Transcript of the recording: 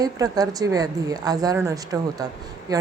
प्रकारची व्याधी, आजार नष्ट होतात. या.